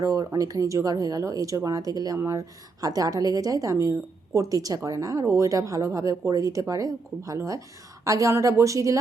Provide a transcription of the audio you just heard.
অনেকখানি জোগাড় হয়ে গেল। এঁচোড় বানাতে গেলে আমার হাতে আটা লেগে যায়, তা আমি করতে ইচ্ছা করে না, আর ও এটা ভালোভাবে করে দিতে পারে, খুব ভালো হয়। আগে আলুটা বসিয়ে দিলাম।